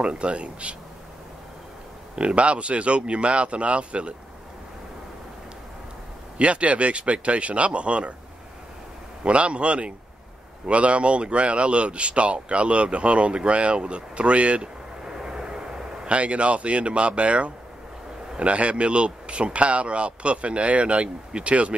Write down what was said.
Things. And the Bible says, open your mouth and I'll fill it. You have to have expectation. I'm a hunter. When I'm hunting, whether I'm on the ground, I love to stalk. I love to hunt on the ground with a thread hanging off the end of my barrel. And I have me a little some powder I'll puff in the air, and it tells me